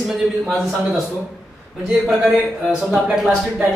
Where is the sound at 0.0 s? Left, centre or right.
Centre.